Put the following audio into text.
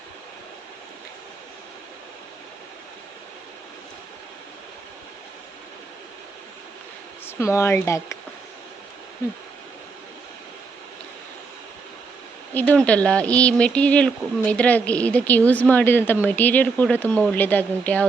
Small duck. ಇದುಂಟಲ್ಲ, ಈ material ಇದಕ್ಕೆ use ಮಾಡಿದಂಥ ಮೆಟೀರಿಯಲ್ ಕೂಡ ತುಂಬ ಒಳ್ಳೆಯದಾಗಿ ಉಂಟು. ಯಾವ.